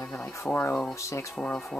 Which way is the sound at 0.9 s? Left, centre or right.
Left.